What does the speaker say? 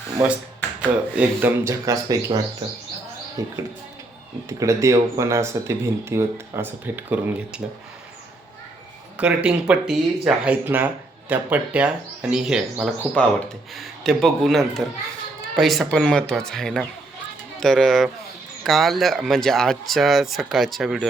मस्त एकदम झकासपैकी वाटतं. इकडं तिकडं देव पण असं ते भिंतीवर असं फिट करून घेतलं. कर्टिंग पट्टी ज्या आहेत ना, त्या पट्ट्या आणि हे मला खूप आवडते. ते बघू नंतर, पैसा पण महत्त्वाचा आहे ना. तर काल म्हणजे आजच्या सकाळच्या व्हिडिओ.